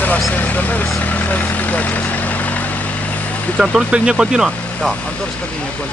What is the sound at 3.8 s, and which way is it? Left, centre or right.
Speech, centre.